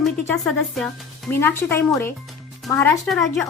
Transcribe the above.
समितीच्या सदस्य मीनाक्षीताई मोरे, महाराष्ट्र राज्य.